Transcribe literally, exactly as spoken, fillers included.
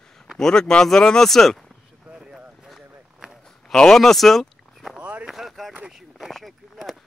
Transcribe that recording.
Moruk, manzara nasıl? Süper ya, ne demek ya. Hava nasıl? Harika kardeşim, teşekkürler.